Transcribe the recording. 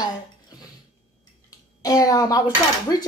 And I was trying to reach